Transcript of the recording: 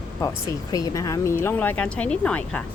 เบาะสีครีมนะคะ มีร่องรอยการใช้นิดหน่อยค่ะ